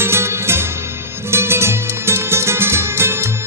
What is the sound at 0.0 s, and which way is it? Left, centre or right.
Music, right.